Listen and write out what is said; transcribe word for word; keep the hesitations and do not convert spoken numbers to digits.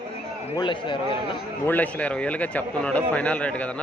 మూడు లక్షల ఇరవై వేలు అన్న. మూడు లక్షల ఇరవై వేలుగా చెప్తున్నాడు. ఫైనల్ రేట్ కదన్న.